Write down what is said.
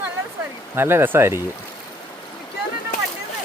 നല്ല രസമായിരിക്കും.